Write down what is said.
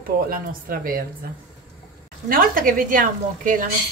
Po' la nostra verza. Una volta che vediamo che la nostra